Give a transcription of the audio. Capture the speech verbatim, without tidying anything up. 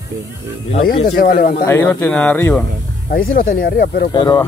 Ahí donde se va levantando. Ahí los tiene arriba. Ahí sí los tenía arriba, pero, pero